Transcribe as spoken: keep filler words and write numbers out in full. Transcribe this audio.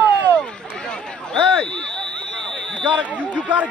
Hey! You gotta, you, you gotta.